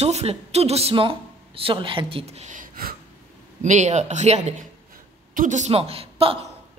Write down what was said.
Souffle tout doucement sur le hantit. Mais regardez, tout doucement, pas.